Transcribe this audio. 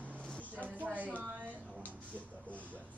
Of course not. I want to get the whole.